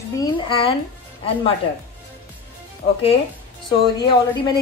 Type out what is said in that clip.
Bean and matar. Okay, so ये already मैंने।